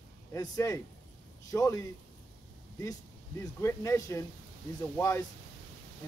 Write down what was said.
And say, surely this great nation is a wise.